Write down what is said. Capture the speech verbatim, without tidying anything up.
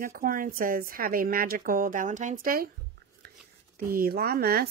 Unicorn says, have a magical Valentine's Day. The llama